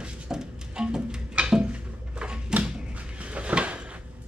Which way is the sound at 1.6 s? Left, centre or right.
Right.